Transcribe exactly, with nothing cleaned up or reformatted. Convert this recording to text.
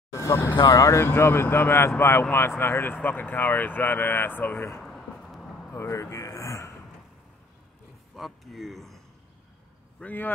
The fucking coward. I already drove his dumb ass by once. Now here this fucking coward is driving ass over here. Over here again. Fuck you. Bring your